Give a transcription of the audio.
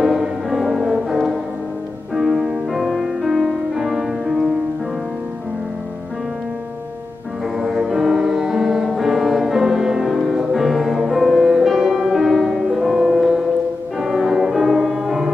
(no speech)